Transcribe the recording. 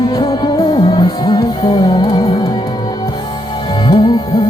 지켜보며 살 거야. 행복한.